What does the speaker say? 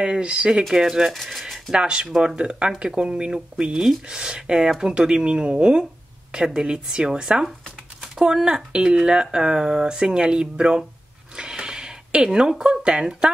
Shaker dashboard anche con Minou qui, appunto di Minou, che è deliziosa, con il segnalibro. E non contenta,